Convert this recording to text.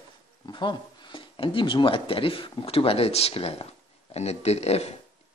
مفهوم؟ عندي مجموعة تعريف مكتوب على هذا الشكل هذا، ان D f.